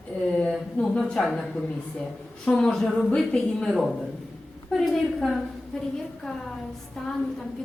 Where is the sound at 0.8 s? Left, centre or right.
Left.